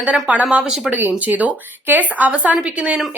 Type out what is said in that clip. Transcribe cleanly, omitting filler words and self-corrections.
നിരന്തരം പണം ആവശ്യപ്പെടുകയും ചെയ്തു. കേസ് അവസാനിപ്പിക്കുന്നതിനും.